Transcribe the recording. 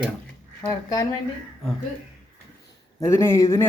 വറുക്കാൻ വേണ്ടി. ഇതിന്.